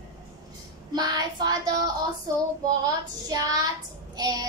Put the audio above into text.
My father also bought shirt and